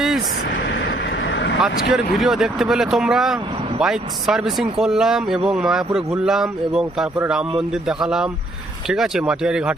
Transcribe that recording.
আজকের ভিডিও দেখতে পেলে তোমরা, বাইক সার্ভিসিং করলাম এবং মায়াপুরে ঘুরলাম এবং তারপরে রাম মন্দির দেখালাম, ঠিক আছে, মাটিয়ারি ঘাট।